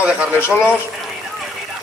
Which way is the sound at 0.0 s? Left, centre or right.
Centre.